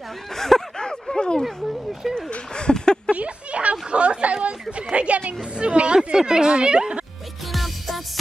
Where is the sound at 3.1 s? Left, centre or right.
Right.